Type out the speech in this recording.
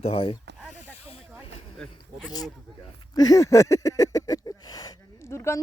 হয়। দুর্গন্ধ।